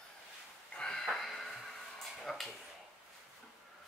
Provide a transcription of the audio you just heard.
Okay.